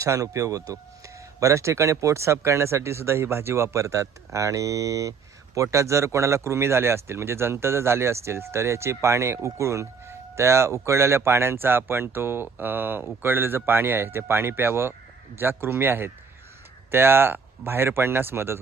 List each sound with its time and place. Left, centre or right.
0.0 s speech: right
5.5 s a man's voice: right